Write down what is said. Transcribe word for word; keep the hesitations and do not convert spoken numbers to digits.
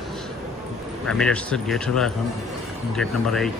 এমিরেটসের gate হলো এখন gate number eight.